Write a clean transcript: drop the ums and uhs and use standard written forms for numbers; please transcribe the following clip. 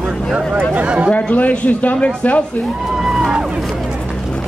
Congratulations, Dominic Scelzi.